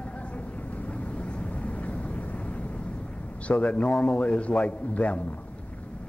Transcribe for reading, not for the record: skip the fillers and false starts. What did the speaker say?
So that normal is like them.